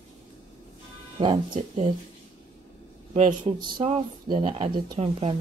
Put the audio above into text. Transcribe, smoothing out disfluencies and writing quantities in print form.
Planted the breadfruit soft, then I add the turnplant